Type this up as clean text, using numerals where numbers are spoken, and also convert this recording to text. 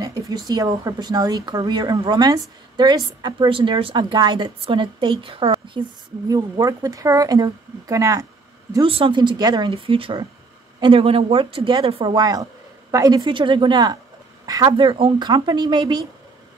If you see about her personality, career, and romance, there is a person, there's a guy that's gonna take her. He will work with her, and they're gonna do something together in the future. And they're gonna work together for a while. But in the future, they're gonna have their own company, maybe.